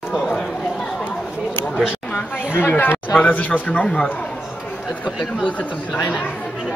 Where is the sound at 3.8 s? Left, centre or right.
Centre.